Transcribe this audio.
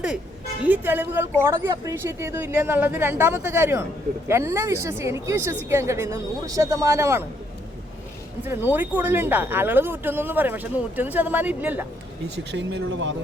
ഈ തെളിവുകൾ കോടതി അപ്രീഷിയേറ്റ് ചെയ്തു ഇല്ല എന്നുള്ളത് രണ്ടാമത്തെ കാര്യമാണ്. എനിക്ക് വിശ്വസിക്കാൻ കഴിയുന്നത് 100%. മനസ്സിലായി? 100-ൽ കൂടുതലുണ്ട്. ആളുകൾ 101 പറയും, പക്ഷെ 101% ഇല്ലല്ലോ. ഈ ശിക്ഷയിന്മേലുള്ള വാദം.